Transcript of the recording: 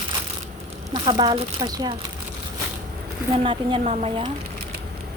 Nakabalot pa siya. Tignan natin yan mamaya.